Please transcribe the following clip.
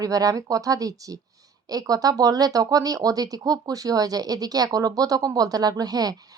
পরিবারে, আমি কথা দিচ্ছি। এই কথা বললে তখনই অদিতি খুব খুশি হয়ে যায়। এদিকে একলব্য তখন বলতে লাগলো, হ্যাঁ।